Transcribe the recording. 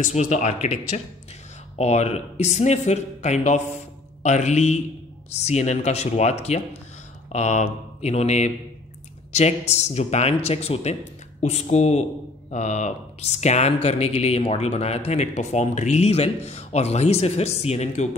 This was the architecture और इसने फिर kind of early CNN का शुरुआत किया। इन्होंने चेक्स, जो बैंक चेक्स होते हैं उसको स्कैन करने के लिए ये मॉडल बनाया था and it performed really well. और वहीं से फिर CNN के ऊपर।